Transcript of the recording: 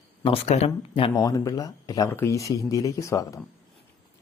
നമസ്കാരം, ഞാൻ മോഹനൻ പിള്ള. എല്ലാവർക്കും ഈസി ഹിന്ദിയിലേക്ക് സ്വാഗതം.